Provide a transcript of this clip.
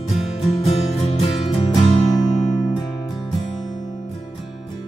(no speech)